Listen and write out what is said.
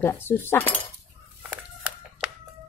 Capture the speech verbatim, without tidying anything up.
Agak susah.